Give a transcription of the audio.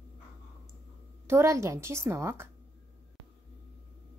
To'ralgan chesnok.